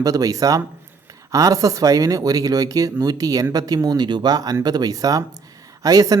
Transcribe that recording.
50 പൈസ. RSS 5-ന് ഒരു കിലോയ്ക്ക് 183 രൂപ 50 പൈസ. ISN.